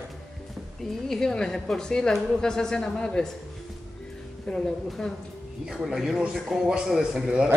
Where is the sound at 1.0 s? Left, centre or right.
Centre.